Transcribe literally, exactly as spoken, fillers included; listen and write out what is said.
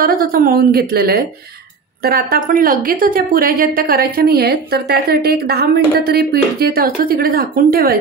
असं मळून घेतलेलं आहे. तर आता आपण लगेचच या पुऱ्या ज्या आहेत त्या करायच्या नाही आहेत, तर त्यासाठी एक दहा मिनिटं तरी पीठ जे आहे ते असंच इकडे झाकून ठेवायचं.